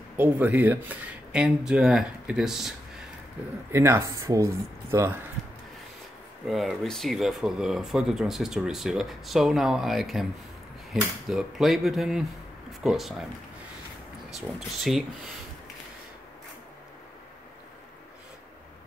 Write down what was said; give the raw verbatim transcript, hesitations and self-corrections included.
Over here, and uh, it is enough for the uh, receiver, for the phototransistor receiver. So now I can hit the play button. Of course, I just want to see.